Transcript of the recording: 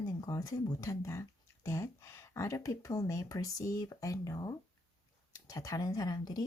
것을 못한다. That other people may perceive and know. 자, 다른 사람들이.